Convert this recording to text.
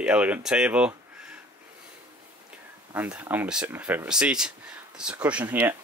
The elegant table. And I'm going to sit in my favourite seat. There's a cushion here.